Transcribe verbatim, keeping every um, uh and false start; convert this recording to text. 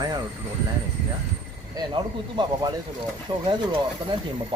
ကတော့တော်တော်လန်းနေပြီဗျာ။အဲနောက်တစ်ခုသူ့မှာဘာပါလဲဆိုတော့ shotgun ဆိုတော့သေနတ်ဒင်မပ